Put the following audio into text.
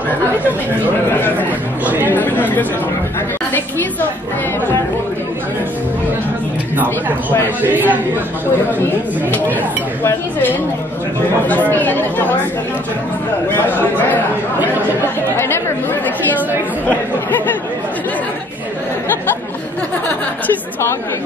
The keys of the No, perché non so. Keys are in there. Must be in the door. I never moved the keys. Just talking.